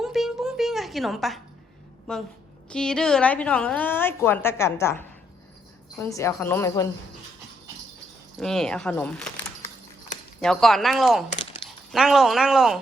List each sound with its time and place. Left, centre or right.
0.0 s music: centre
2.1 s a woman's voice: centre
8.4 s a woman's voice: centre
10.4 s a woman's voice: centre
11.3 s dog: centre
11.9 s a woman's voice: centre